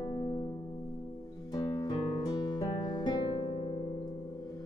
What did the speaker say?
(no speech)